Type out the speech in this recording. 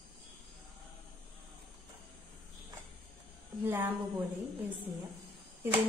Lamp പോലെയും use ചെയ്യാം. ഇത്.